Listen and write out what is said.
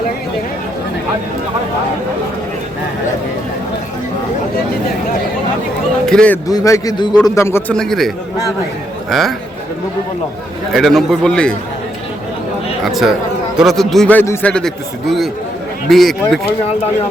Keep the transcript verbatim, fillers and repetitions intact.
কিরে, দুই ভাই কি দুই গরুর দাম করছেন নাকি রে? হ্যাঁ, এটা নব্বই বললি। আচ্ছা, তোরা তো দুই ভাই দুই সাইডে দেখতেছি, দুই বিয়ে।